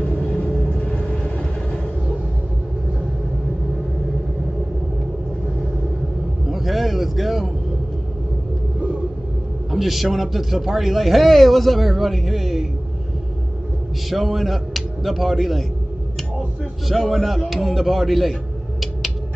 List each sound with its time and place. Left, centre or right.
0.0 s vehicle: left
6.5 s a sound: centre
9.7 s speech: centre
14.1 s speech: centre
16.8 s speech: centre